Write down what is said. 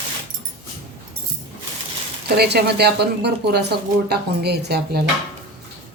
तर याच्यामध्ये आपण भरपूर असा गूळ टाकून घ्यायचा आहे आपल्याला.